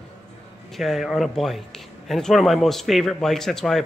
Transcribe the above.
okay, on a bike. And it's one of my most favorite bikes. That's why I